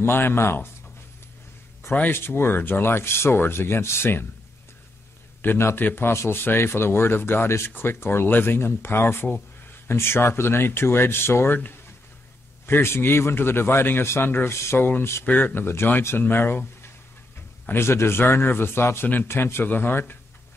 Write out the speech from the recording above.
My mouth. Christ's words are like swords against sin. Did not the apostle say, "For the word of God is quick or living and powerful and sharper than any two-edged sword, piercing even to the dividing asunder of soul and spirit and of the joints and marrow, and is a discerner of the thoughts and intents of the heart"?